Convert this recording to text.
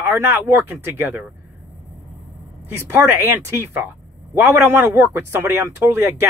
Are not working together. He's part of Antifa. Why would I want to work with somebody I'm totally against?